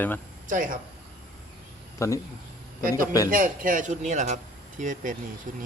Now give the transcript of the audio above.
ใช่ไหม ใช่ครับ ตอนนี้ก็เป็น แค่ชุดนี้แหละครับ ที่ไม่เป็นนี่ชุดนี้.